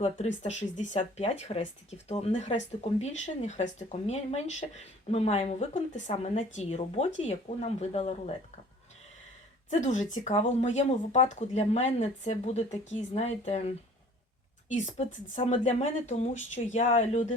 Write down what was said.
365 хрестиків, то не хрестиком більше, не хрестиком менше ми маємо виконати саме на тій роботі, яку нам видала рулетка. Це дуже цікаво. В моєму випадку для мене це буде такий, знаєте, іспит саме для мене, тому що я людина.